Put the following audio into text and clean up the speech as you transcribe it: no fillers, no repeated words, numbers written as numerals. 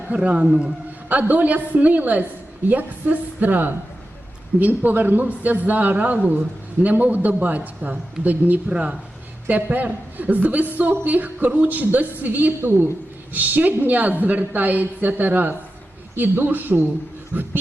Рану, а доля снилась, як сестра. Він повернувся з-за Аралу, немов до батька, до Дніпра. Тепер з високих круч до світу щодня звертається Тарас і душу в